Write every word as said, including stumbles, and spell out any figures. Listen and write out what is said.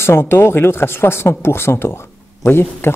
cent tort et l'autre a soixante pour cent tort. Vous voyez?